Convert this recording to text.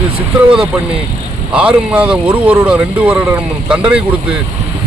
சித்திரவதை பண்ணி 6 மாதம் 1 வருடம் 2 வருடம் தண்டனை கொடுத்து.